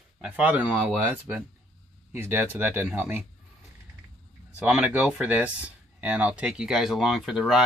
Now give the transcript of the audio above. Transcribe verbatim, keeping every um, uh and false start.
My father-in-law was, but he's dead, so that doesn't help me. So I'm gonna go for this, and I'll take you guys along for the ride.